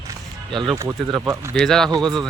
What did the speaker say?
ಎಲ್ಲರೂ ಕೂತಿದ್ರಪ್ಪ, ಬೇಜಾರಾಗಿ ಹೋಗೋದು.